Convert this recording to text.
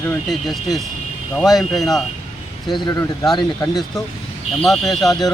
Justice Gavai పైన చేసినటువంటి దాడిని ఖండిస్తూ ఎంఆర్పిఎస్ ఆధ్వర్యంలో.